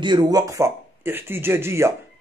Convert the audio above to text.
نديروا وقفه احتجاجية.